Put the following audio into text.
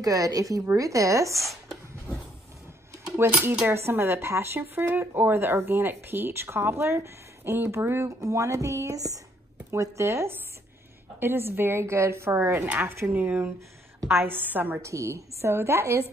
Good if you brew this with either some of the Passionfruit or the organic peach cobbler, and you brew one of these with this, it is very good for an afternoon ice summer tea. So that is